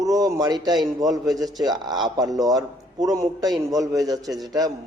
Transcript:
পুরো মাড়িটা ইনভলভ হয়ে যাচ্ছে, আপার লোয়ার পুরো মুখটা ইনভলভ হয়ে যাচ্ছে, যেটা।